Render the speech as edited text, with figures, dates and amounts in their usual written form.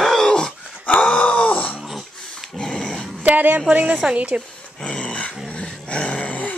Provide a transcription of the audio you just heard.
Daddy, I'm putting this on YouTube.